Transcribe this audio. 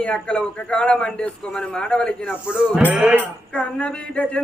అక్కల ఒక కాడ మండేసుకోమని మాట వలికినప్పుడు కన్న బిడ్డ.